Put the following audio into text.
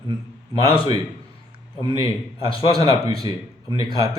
માણસોએ અમને આશ્વાસન આપ્યું છે, અમને ખાતરી.